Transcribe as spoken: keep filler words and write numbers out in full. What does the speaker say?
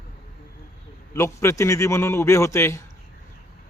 लोकप्रतिनिधी म्हणून उभे होते.